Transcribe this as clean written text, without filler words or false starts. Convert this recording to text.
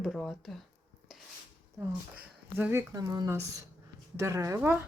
Брати. Так, за вікнами у нас дерева.